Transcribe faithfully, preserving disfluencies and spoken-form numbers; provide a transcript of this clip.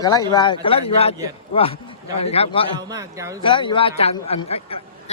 กำลังอีว่ากำลังอีว่าว่าครับก็ ยาวมากยาว กำลังอีว่าอาจารย์อัน